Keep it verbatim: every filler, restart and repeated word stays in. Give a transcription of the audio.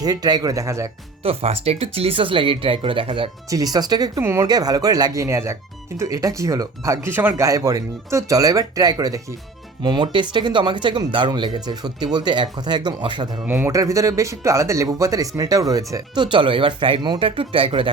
খেয়ে ট্রাই করে দেখা যাক। তো ফার্স্টে একটু চিলি সস লাগিয়ে ট্রাই করে দেখা যাক। চিলি সসটাকে একটু মোমোর গায়ে ভালো করে লাগিয়ে নেওয়া যাক। কিন্তু এটা কি হলো, ভাগ্যিস আমার গায়ে পড়েনি। তো চলো এবার ট্রাই করে দেখি। মোমোর টেস্টটা কিন্তু আমার কাছে একদম দারুণ লেগেছে, সত্যি বলতে এক কথায় একদম অসাধারণ। মোমোটার ভিতরে বেশ একটু আলাদা লেবু পাতার স্মেলটাও রয়েছে। তো চলো এবার ফ্রাইড মোমোটা একটু ট্রাই করে দেখা।